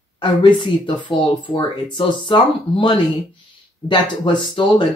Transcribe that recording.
Receive the fall for it. So some money that was stolen.